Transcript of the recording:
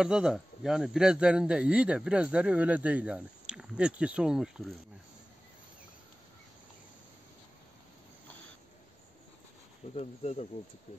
Da yani birazlarında iyi de birazları öyle değil yani. Etkisi olmuştur yani. Hocam bize de koltuk ver.